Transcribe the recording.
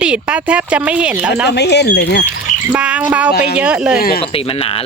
ดีตป้าแทบจะไม่เห็นแล้วเนาะ จะไม่เห็นเลยเนี่ย บางเบาไปเยอะเลย ปกติมันหนา